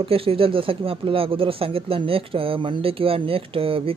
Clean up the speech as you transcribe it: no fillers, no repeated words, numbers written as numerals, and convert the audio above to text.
Case result जसा की मी आपल्याला अगोदरच सांगितलं, नेक्स्ट मंडे किंवा नेक्स्ट वीक.